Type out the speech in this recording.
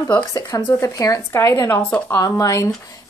Books. It comes with a parent's guide and also online